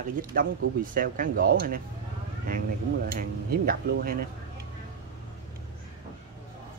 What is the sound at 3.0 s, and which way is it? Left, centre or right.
Speech, right.